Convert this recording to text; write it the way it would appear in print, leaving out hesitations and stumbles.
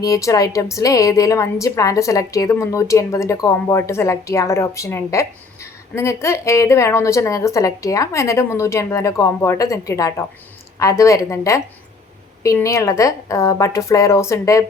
Miniature ഐറ്റംസിൽ ഏതെങ്കിലും 5 plant select ചെയ്ത് 380-ന്റെ combo ആയിട്ട് സെലക്ട് ചെയ്യാനുള്ളൊരു ഓപ്ഷൻ ഉണ്ട്. നിങ്ങൾക്ക് ഏത് വേണമെന്ന് വെച്ചാൽ നിങ്ങൾക്ക് സെലക്ട് ചെയ്യാം. എന്നിട്ട് 380-ന്റെ കോംബോ ആയിട്ട് നിങ്ങൾക്ക് ഇടാം കേട്ടോ. അത് വരുന്നുണ്ട്. പിന്നെയുള്ളത് ബട്ടർഫ്ലൈ റോസ് ഉണ്ട്.